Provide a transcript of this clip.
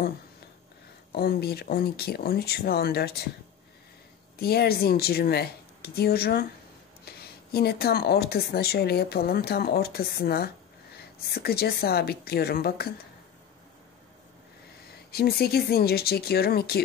10, 11, 12, 13 ve 14. Diğer zincirime gidiyorum. Yine tam ortasına şöyle yapalım. Tam ortasına sıkıca sabitliyorum. Bakın. Şimdi 8 zincir çekiyorum. 2,